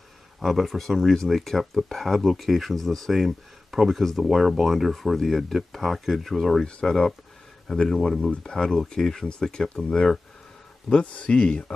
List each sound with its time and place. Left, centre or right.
0.4 s speech: centre
6.6 s speech: centre